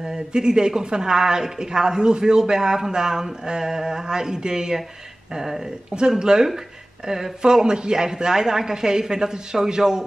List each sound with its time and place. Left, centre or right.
0.0 s speech: right
5.3 s speech: centre
5.9 s speech: right
7.6 s speech: right